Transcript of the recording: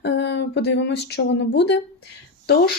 Подивимось, що воно буде. Тож,